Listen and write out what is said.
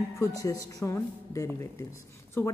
Progesterone derivatives. So what